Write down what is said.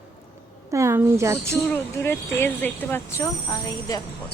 তাই আমি যাচ্ছি। প্রচুর রোদ্দুরের তেজ দেখতে পাচ্ছ। আর এই দেখো।